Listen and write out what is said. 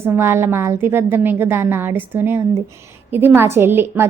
వాళ్ళ మాలతీ పెద్దమ్మ ఇంకా దాన్ని ఆడిస్తూనే ఉంది. ఇది మా చెల్లి. మా